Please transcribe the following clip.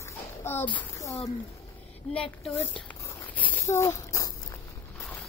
net to it. So.